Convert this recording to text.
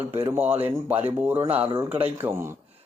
பெருமாளின் பரிபூரண அருள் கிடைக்கும்.